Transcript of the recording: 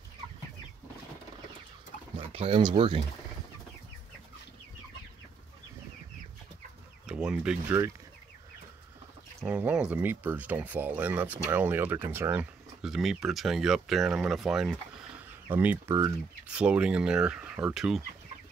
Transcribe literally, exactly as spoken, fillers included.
My plan's working. The one big drake. Well, as long as the meat birds don't fall in, that's my only other concern. Because the meat bird's gonna get up there and I'm gonna find a meat bird floating in there or two.